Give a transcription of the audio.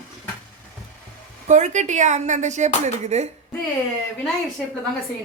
கொழுக்கட்டையா அந்தந்த ஷேப்பில் இருக்குது. இது விநாயகர் ஷேப்பில் தாங்க செய்யணும்.